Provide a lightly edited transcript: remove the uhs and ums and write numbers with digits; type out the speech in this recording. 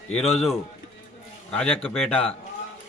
ఈరోజు రాజక్కపేట